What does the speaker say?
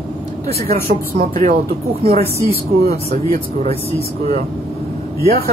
То есть я хорошо посмотрел эту кухню российскую, советскую, российскую. Я